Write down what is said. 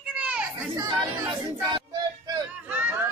నశించాలి, నశించాలి.